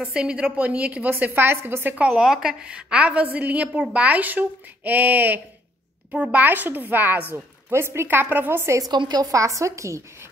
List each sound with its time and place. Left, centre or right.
0.0 s speech: centre
1.3 s a woman's voice: right
2.0 s a woman's voice: centre
2.6 s speech: centre
6.1 s speech: centre
6.4 s a woman's voice: right
7.7 s a woman's voice: right
8.7 s a woman's voice: right